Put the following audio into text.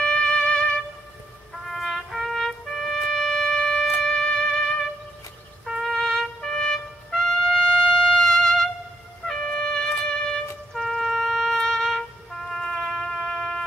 (no speech)